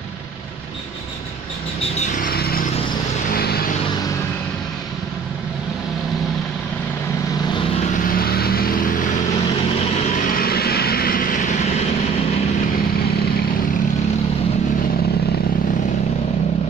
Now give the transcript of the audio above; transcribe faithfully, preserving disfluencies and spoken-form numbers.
(no speech)